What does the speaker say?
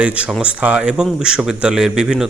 সংস্থা এবং বিশ্ববিদ্যালয়ের বিভিন্ন।